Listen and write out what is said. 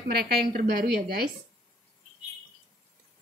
Mereka yang terbaru ya guys.